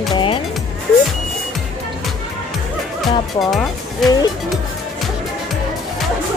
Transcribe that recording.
Then, tapos,